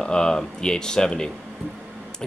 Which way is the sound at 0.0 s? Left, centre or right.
Centre.